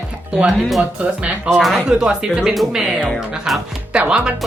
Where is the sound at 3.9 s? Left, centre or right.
Right.